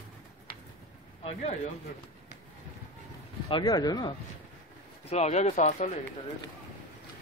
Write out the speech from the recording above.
आगे आ जाओ थोड़ा, आगे आ जाओ ना। थोड़ा आगे आगे साथ साथ लेके चले।